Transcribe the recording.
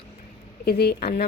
ఇది అన్నం.